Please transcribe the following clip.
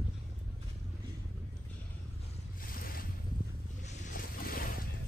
(no speech)